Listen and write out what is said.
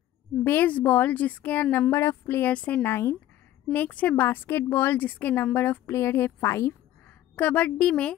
Baseball जिसके number of players है 9। Next है बास्केटबॉल जिसके number of player है 5। कबड्डी में।